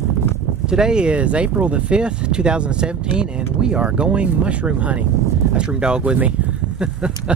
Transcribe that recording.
Today is April the 5th, 2017, and we are going mushroom hunting. Mushroom dog with me.